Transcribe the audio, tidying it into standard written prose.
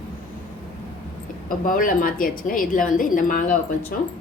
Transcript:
இப்போ பவுலில் மாற்றியாச்சுங்க. இதில் வந்து இந்த மாங்காவை கொஞ்சம்